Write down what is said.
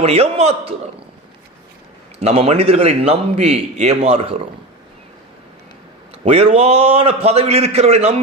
ஏமாத்துறான். நம்ம மனிதர்களை நம்பி ஏமாறுகிறோம். உயர்வான பதவியில் இருக்கிறவர்களை நம்பி.